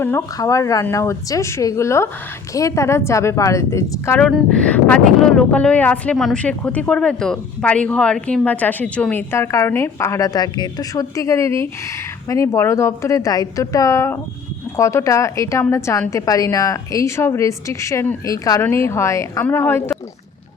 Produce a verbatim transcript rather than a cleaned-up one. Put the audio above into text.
জন্য খাবার রান্না হচ্ছে, সেগুলো খেয়ে তারা যাবে পাড়াতে, কারণ হাতিগুলো লোকালয়ে আসলে মানুষের ক্ষতি করবে তো, বাড়িঘর কিংবা চাষের জমি, তার কারণে পাহারা থাকে। তো সত্যিকারেরই মানে বন দপ্তরের দায়িত্বটা কতটা এটা আমরা জানতে পারি না। এই সব রেস্ট্রিকশান এই কারণেই হয়। আমরা হয়তো।